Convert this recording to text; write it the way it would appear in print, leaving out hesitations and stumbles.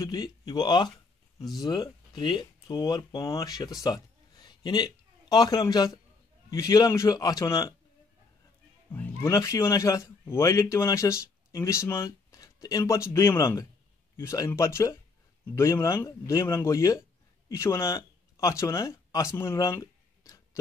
تُہۍ، یہِ گوٚو اکھ، زٕ، ترٛےٚ، ژور، پانٛژھ، شےٚ تہٕ ستھ۔ یعنی اکھ رنٛگ چھُ اَتھ، یُس یہِ رنٛگ چھُ، اَتھ چھِ وَنان بُنفشی وَنان چھِ اَتھ، وایلٹ تہِ وَنان چھِس اِنگلِشَس منٛز۔ تہٕ اَمہِ پَتہٕ چھُ دوٚیِم رنٛگ، یُس اَمہِ پَتہٕ چھُ دوٚیِم رنٛگ، دوٚیِم رنٛگ گوٚو یہِ، یہِ چھُ وَنان، اَتھ چھِ وَنان آسمٲنۍ رنٛگ۔